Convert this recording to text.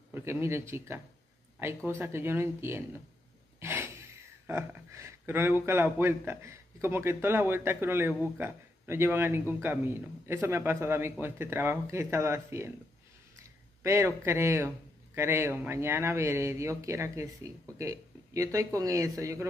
Porque mire, chica, hay cosas que yo no entiendo. Que uno le busca la vuelta. Y como que todas las vueltas que uno le busca no llevan a ningún camino. Eso me ha pasado a mí con este trabajo que he estado haciendo. Pero creo, mañana veré, Dios quiera que sí. Porque yo estoy con eso, yo creo.